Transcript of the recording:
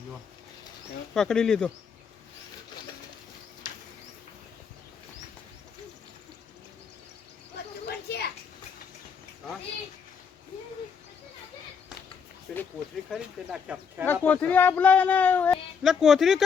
પકડી લીધો. પેલી કોથળી ખરી ને તે નાખ્યા. આ કોથળી આ પેલા એને, એટલે કોથળી.